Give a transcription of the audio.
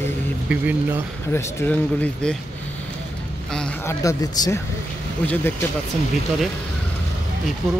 এই বিভিন্ন রেস্টুরেন্টগুলিতে আড্ডা দিচ্ছে। ওই যে দেখতে পাচ্ছেন ভিতরে এই পুরো।